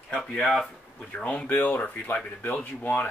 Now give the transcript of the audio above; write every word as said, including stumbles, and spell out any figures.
help you out with your own build, or if you'd like me to build you one.